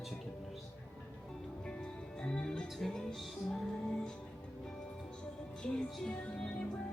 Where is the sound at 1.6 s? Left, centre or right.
Centre.